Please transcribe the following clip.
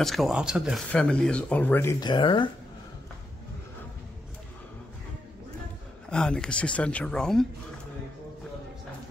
Let's go outside. The family is already there. And you can see Saint Jerome.